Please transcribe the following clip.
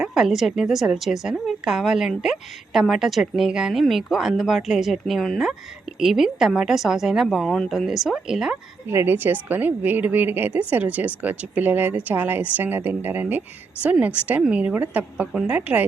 పల్లి చట్నీతో సర్వ్ చేశాను. మీకు కావాలంటే టమాటా చట్నీ కానీ, మీకు అందుబాటులో ఏ చట్నీ ఉన్నా, ఈవెన్ టమాటా సాస్ అయినా బాగుంటుంది. సో ఇలా రెడీ చేసుకొని వేడి వేడిగా అయితే సర్వ్ చేసుకోవచ్చు. పిల్లలు అయితే చాలా ఇష్టంగా తింటారండి. So next time మీరు కూడా తప్పకుండా ట్రై.